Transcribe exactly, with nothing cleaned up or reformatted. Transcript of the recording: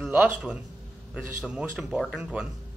The last one, which is the most important one.